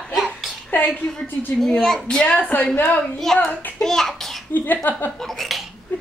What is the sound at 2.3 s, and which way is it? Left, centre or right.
Speech, left.